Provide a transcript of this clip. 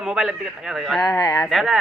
মোবাইলের দিকে তাকিয়ে থাকে। হ্যাঁ, হ্যাঁ, আছে। দেখা যায়।